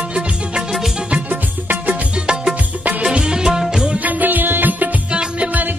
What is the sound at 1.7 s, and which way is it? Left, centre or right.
Music, right.